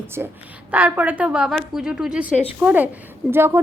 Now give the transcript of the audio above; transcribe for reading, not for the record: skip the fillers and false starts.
তারপরে তো বাবার পুজো টুজো শেষ করে যখন।